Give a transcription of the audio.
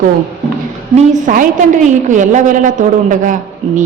నీ సాయి తండ్రి నీకు ఎల్లవేళలా తోడు ఉండగా నీ.